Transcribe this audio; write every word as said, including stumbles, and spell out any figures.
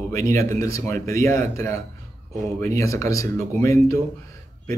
Venir a atenderse con el pediatra o venir a sacarse el documento.